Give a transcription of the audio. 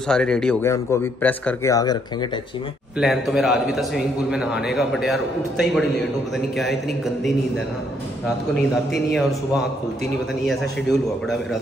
सारे रेडी हो गए, उनको अभी प्रेस करके आगे रखेंगे टैक्सी में। प्लान तो मेरा आज भी था स्विमिंग पूल में नहाने का, बट यार उठता ही बड़ी लेट हूँ, पता नहीं क्या है, इतनी गंदी नींद है ना, रात को नींद आती नहीं है और सुबह आँख खुलती नहीं, पता नहीं ऐसा शेड्यूल हुआ पड़ा मेरा।